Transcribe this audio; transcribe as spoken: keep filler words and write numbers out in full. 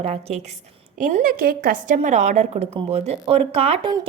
Cakes. இந்த cake customer order கொடுக்கும்போது ஒரு கார்ட்டூன்.